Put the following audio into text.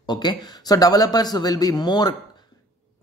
Okay, so developers will be more